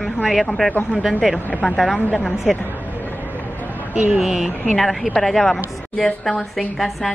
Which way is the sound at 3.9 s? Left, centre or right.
Right.